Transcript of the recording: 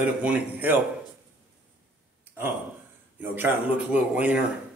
It when it can help. You know, trying to look a little leaner.